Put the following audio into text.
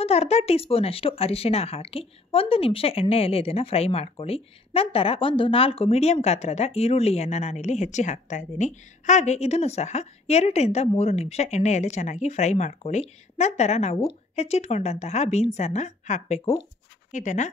ಒಂದು ಅರ್ಧ ಟೀ ಸ್ಪೂನಷ್ಟು ಅರಿಶಿಣ ಹಾಕಿ 1 ನಿಮಿಷ ಎಣ್ಣೆಯಲ್ಲಿ ಇದನ್ನು ಫ್ರೈ ಮಾಡ್ಕೊಳ್ಳಿ. ನಂತರ ಒಂದು 4 ಮೀಡಿಯಂ ಗಾತ್ರದ ಈರುಳ್ಳಿಯನ್ನು ನಾನಿಲ್ಲಿ ಹೆಚ್ಚಿ ಹಾಕ್ತಾ ಇದ್ದೀನಿ. ಹಾಗೆ ಇದನ್ನು ಸಹ 2ರಿಂದ 3 ನಿಮಿಷ ಎಣ್ಣೆಯಲ್ಲಿ ಚೆನ್ನಾಗಿ ಫ್ರೈ ಮಾಡ್ಕೊಳ್ಳಿ. ನಂತರ ನಾವು ಹೆಚ್ಚಿಟ್ಕೊಂಡಂತಹ ಬೀನ್ಸನ್ನು ಹಾಕಬೇಕು. ಇದನ್ನು